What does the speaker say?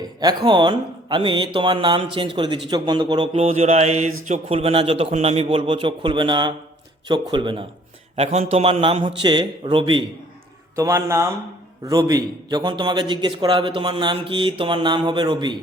এখন আমি তোমার নাম চেঞ্জ করে দিচ্ছি। চোখ বন্ধ করো, close your eyes. চোখ খুলবে না যতক্ষণ না আমি বলবো, চোখ খুলবে না, চোখ খুলবে না। এখন তোমার নাম হচ্ছে রবি। তোমার নাম রবি। যখন তোমাকে জিজ্ঞেস করা হবে তোমার নাম কি, তোমার নাম হবে রবি।